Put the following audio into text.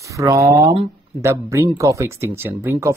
From the brink of extinction. Brink of